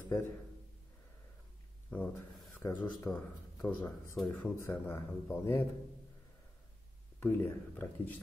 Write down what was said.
5. Вот, скажу, что тоже свои функции она выполняет. Пыли практически.